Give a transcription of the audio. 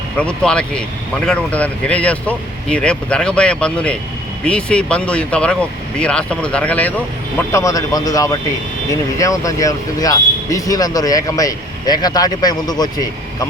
ప్రభుత్వాలకి మనుగడ ఉంటుందని తెలియజేస్తూ ఈ రేపు జరగబోయే బంద్ని బీసీ బంద్ ఇంతవరకు ఈ రాష్ట్రంలో జరగలేదు, మొట్టమొదటి బంద్ కాబట్టి దీన్ని విజయవంతం చేయాల్సిందిగా బీసీలందరూ ఏకమై ఏకతాటిపై ముందుకు వచ్చి.